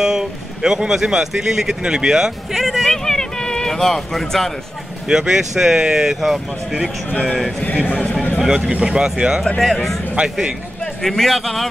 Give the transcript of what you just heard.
Έχουμε μαζί μας τη Λίλη και την Ολυμπία. Χαίρετε! Χαίρετε! Εδώ, κοριτσάρες. Οι οποίες θα μας στηρίξουν σε αυτή μας την φιλότιμη προσπάθεια. Βεβαίως. I think. Η μία θα